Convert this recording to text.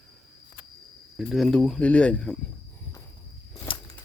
เดินดูเรื่อยๆนะครับ